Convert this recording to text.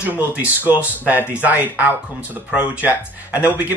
Children will discuss their desired outcome to the project and they will be given